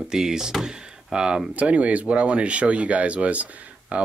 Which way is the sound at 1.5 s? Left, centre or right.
Right.